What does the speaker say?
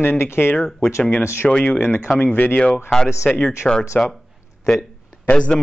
Indicator, which I'm going to show you in the coming video how to set your charts up, that as the